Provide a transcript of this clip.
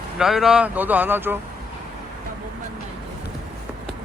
라유라, 너도 안아줘. 나 못 만나 이제.